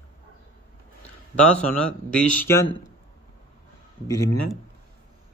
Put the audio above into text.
Daha sonra değişken birimini.